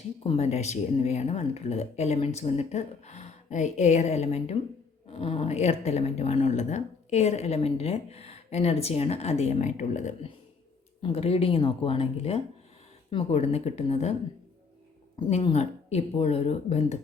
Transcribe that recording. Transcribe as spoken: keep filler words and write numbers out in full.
കുംഭം രാശി എന്നിവയാണ് വന്നിട്ടുള്ളത്. എലമെൻറ്റ്സ് വന്നിട്ട് എയർ എലമെൻറ്റും എർത്ത് എലമെൻറ്റുമാണ് ഉള്ളത്. എയർ എലമെൻറ്റിന്റെ എനർജിയാണ് അധികമായിട്ടുള്ളത്. നമുക്ക് റീഡിങ് നോക്കുവാണെങ്കിൽ നമുക്ക് ഇവിടുന്ന് കിട്ടുന്നത്, നിങ്ങൾ ഇപ്പോഴൊരു ബന്ധു.